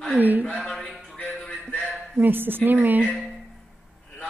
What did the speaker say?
И вместе с ними.